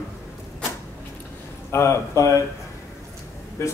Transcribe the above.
But there's